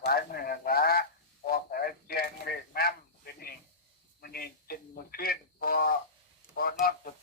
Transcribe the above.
หลายมื้อละ พอก็เสี่ยงเลขนำ ทีนี้ มื้อนี้จนมื้อคืน พอนอน